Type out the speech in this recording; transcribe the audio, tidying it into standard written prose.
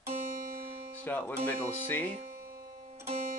Start with middle C.